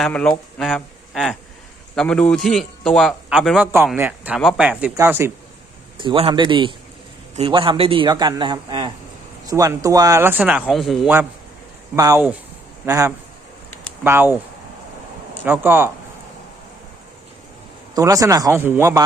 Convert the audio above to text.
มันรกนะครับ เรามาดูที่ตัวเอาเป็นว่ากล่องเนี่ย ถามว่า80 90ถือว่าทำได้ดี ถือว่าทำได้ดีแล้วกันนะครับ ส่วนตัวลักษณะของหูครับ เบา นะครับ เบา แล้วก็ ตัวลักษณะของหูเบา